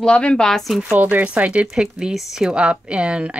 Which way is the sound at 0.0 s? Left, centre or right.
Left.